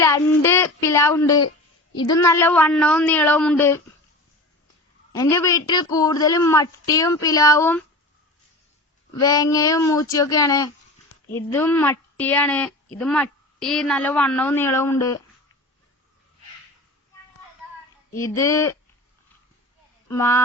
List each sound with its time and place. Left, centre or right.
0.0 s speech: centre
5.1 s speech: centre
9.1 s speech: centre
18.2 s speech: centre
20.1 s speech: centre